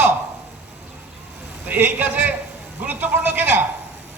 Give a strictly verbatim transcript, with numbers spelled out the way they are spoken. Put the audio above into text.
তো এই কাজে গুরুত্বপূর্ণ কিনা?